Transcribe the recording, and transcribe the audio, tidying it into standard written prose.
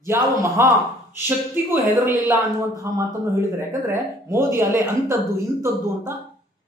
ಯಾವ ಮಹಾ ಶಕ್ತಿಗೂ ಹೆದರಲಿಲ್ಲ ಅನ್ನುವಂತಹ ಮಾತನ್ನು ಹೇಳಿದ್ದಾರೆ. ಯಾಕಂದ್ರೆ ಮೋದಿ ಅಲೆ ಅಂತದ್ದು ಇಂಥದ್ದು ಅಂತ.